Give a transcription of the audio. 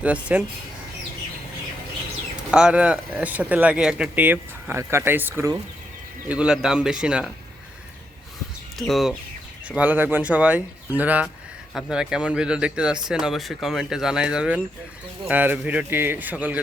যাচ্ছেন। আর এর সাথে লাগে একটা টেপ আর কাটা স্ক্রু, এগুলোর দাম বেশি না। তো ভালো থাকবেন সবাই। বন্ধুরা, আপনারা কেমন ভিডিও দেখতে যাচ্ছেন অবশ্যই কমেন্টে জানাই যাবেন। আর ভিডিওটি সকলকে।